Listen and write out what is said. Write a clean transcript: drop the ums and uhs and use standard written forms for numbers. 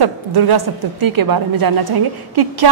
दुर्गा सप्तशती के बारे में जानना चाहेंगे कि क्या